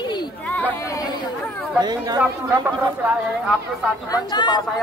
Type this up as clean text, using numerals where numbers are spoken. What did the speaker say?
लक्की जी, आप चूल्हा पथरा से आए हैं, आपके साथी मंच के पास आए।